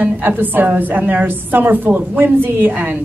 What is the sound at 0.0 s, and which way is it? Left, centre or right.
A woman's voice, right.